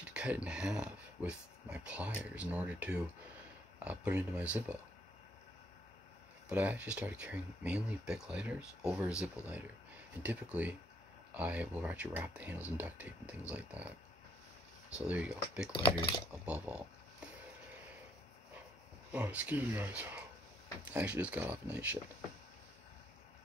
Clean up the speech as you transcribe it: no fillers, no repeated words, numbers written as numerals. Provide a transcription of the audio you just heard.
Cut it in half with my pliers in order to put it into my Zippo. But I actually started carrying mainly Bic lighters over a Zippo lighter. And typically, I will actually wrap the handles in duct tape and things like that. So there you go, Bic lighters above all. Oh, excuse me guys. I actually just got off a night shift.